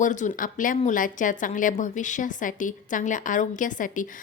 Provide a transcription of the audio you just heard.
आवर्जून आपल्या मुलाच्या चांगल्या भविष्यासाठी, चांगल्या आरोग्यासाठी.